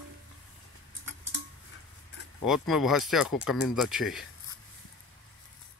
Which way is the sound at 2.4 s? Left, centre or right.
Centre.